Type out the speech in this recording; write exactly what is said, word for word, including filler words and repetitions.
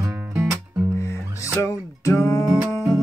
So don't.